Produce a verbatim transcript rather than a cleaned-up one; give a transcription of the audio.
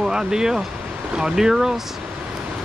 Idea, Ideas.